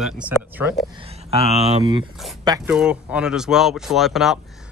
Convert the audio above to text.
That and send it through. Back door on it as well, which will open up.